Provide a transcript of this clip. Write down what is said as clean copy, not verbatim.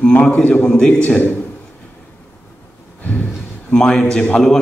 মাকে যখন দেখছেন, মায়ের যে ভালোবাসা।